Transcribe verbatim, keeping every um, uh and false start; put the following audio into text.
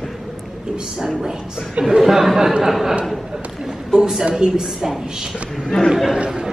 It was so wet. Also, he was Spanish.